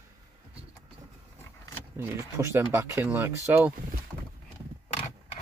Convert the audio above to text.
And you just push them back in like so.